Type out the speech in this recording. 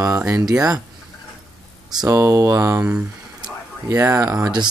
And yeah, so yeah, just.